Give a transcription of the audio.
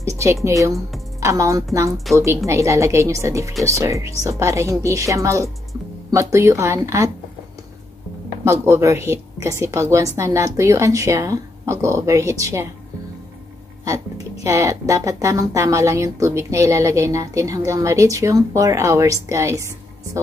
I-check nyo yung amount ng tubig na ilalagay nyo sa diffuser. So, para hindi siya matuyuan at mag-overheat. Kasi pag once na natuyuan siya, mag-overheat siya. At kaya dapat tamang-tama lang yung tubig na ilalagay natin hanggang ma-reach yung 4 hours, guys. So,